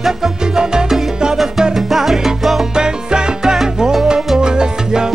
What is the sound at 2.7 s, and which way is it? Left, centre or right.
Salsa music, centre.